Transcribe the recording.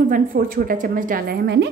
1/4 छोटा चम्मच डाला है मैंने।